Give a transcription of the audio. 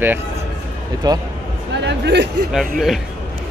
Verte. Et toi? Bah, la bleue. La bleue.